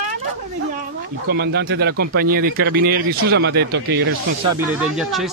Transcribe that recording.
Il comandante della compagnia dei carabinieri di Susa mi ha detto che il responsabile degli accessi